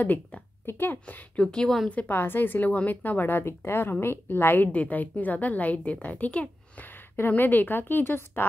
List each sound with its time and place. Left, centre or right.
0.0 s a woman's voice: left
1.9 s speech: left